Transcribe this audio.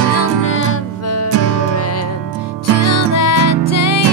Will never end till that day.